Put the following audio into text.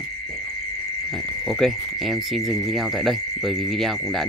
Đấy, ok, em xin dừng video tại đây bởi vì video cũng đã.